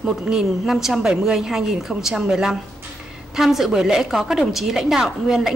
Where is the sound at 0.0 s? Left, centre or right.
Centre.